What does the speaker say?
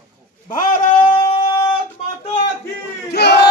Bharat माता की।